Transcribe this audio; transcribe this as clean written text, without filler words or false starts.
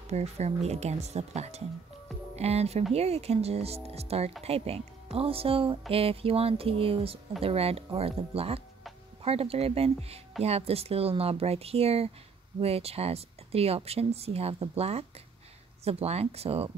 Firmly against the platen. And from here you can just start typing. Also, if you want to use the red or the black part of the ribbon, you have this little knob right here, which has three options. You have the black, the blank, so